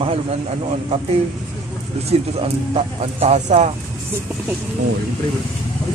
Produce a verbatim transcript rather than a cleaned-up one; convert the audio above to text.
Mahal ang ano ang kape. two hundred ang, ta- ang tasa. Oh, yung flavor.